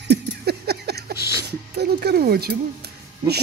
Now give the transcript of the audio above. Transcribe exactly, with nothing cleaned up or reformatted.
Та ну короче, ну. Ну.